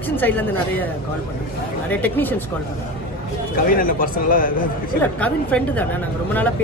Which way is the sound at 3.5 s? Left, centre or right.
Left.